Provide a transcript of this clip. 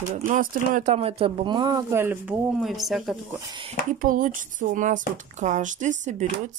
Но остальное там это бумага, альбомы и всякое такое. И получится у нас вот каждый соберет.